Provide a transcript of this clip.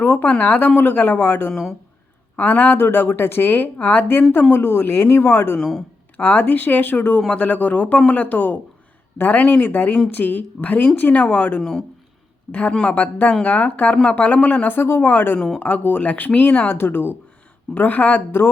రూపనాదములు గలవాడును, అనాథుడగుటచే ఆద్యంతములు లేనివాడును, ఆదిశేషుడు మొదలగు రూపములతో ధరణిని ధరించి భరించినవాడును, ధర్మబద్ధంగా కర్మఫలముల నొసగువాడును అగు లక్ష్మీనాథుడు.